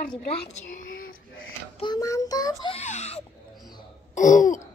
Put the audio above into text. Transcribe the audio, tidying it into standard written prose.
Lagi belajar, teman-teman.